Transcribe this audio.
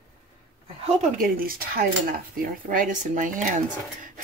I hope I'm getting these tight enough. The arthritis in my hands.